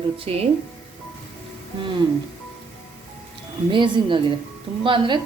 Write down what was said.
ರುಚಿ. ಅಮೇಝಿಂಗ್ ಆಗಿದೆ ತುಂಬ ಅಂದರೆ.